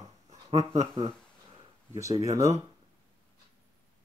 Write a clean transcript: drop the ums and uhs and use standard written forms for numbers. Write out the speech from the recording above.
I kan se det hernede.